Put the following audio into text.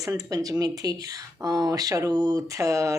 વસંત પંચમીથી શરૂ.